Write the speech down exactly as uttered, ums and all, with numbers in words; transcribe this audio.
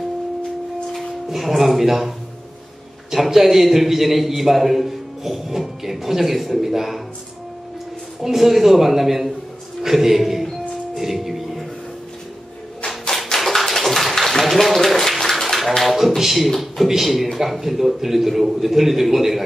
사랑합니다. 잠자리에 들기 전에 이 말을 곱게 포장했습니다. 꿈속에서 만나면 그대에게 드리기 위해. 마지막으로 어, 커피신, 커피신이니까 한 편 더 들려드리고, 들려드리고 내려가겠습니다.